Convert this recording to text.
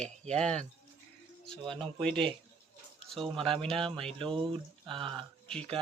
Yan. So, anong pwede? So, marami na. May load, GCash.